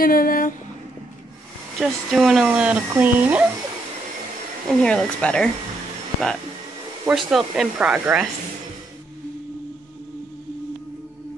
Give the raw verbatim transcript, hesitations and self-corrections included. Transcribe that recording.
Now. Just doing a little cleaning. And here looks better, but we're still in progress.